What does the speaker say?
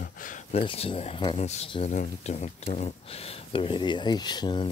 The radiation.